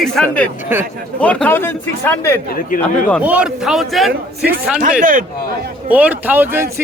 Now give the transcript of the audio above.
600, 4600, 4600, 4000।